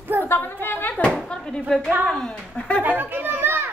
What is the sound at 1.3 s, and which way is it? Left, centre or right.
Speech, centre.